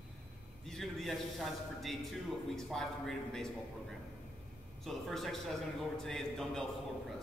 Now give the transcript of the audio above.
These are going to be the exercises for day 2 of weeks 5 through 8 of the baseball program. So the first exercise I'm going to go over today is dumbbell floor press.